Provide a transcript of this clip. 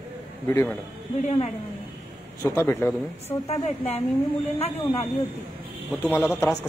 BDO madam. BDO madam. स्वतः भेटले का तुम्ही? स्वतः भेटले आम्ही. मी मुलींना घेऊन आली होती. मग तुम्हाला आता त्रास?